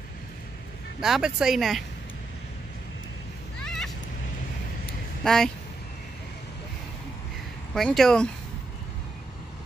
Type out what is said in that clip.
Đó, Big C nè. Đây. Quảng trường.